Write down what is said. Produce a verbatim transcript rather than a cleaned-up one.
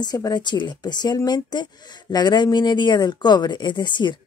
Para Chile, especialmente la gran minería del cobre, es decir.